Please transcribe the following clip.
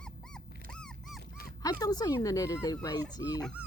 활동성 있는 애를 데리고 와야지.